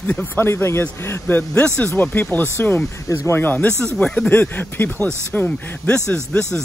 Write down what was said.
The funny thing is that this is what people assume is going on. This is where the people assume this is.